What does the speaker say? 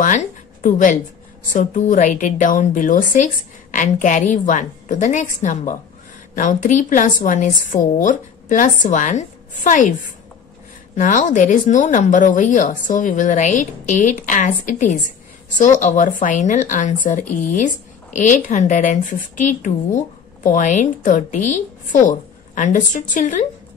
1, 12. So 2, write it down below 6 and carry 1 to the next number. Now 3 plus 1 is 4, plus 1, 5. Now there is no number over here, so we will write 8 as it is. So our final answer is 852.34. Understood, children?